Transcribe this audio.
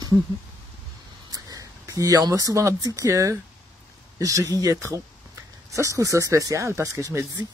Puis on m'a souvent dit que je riais trop. Ça, je trouve ça spécial parce que je me dis.